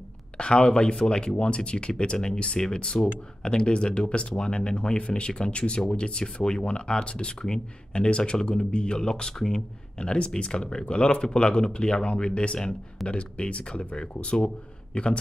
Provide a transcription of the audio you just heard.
However you feel like you want it, you keep it and then you save it. So I think this is the dopest one. And then when you finish, you can choose your widgets you feel you want to add to the screen. And this is actually going to be your lock screen. And that is basically very cool. A lot of people are going to play around with this, and that is basically very cool. So you can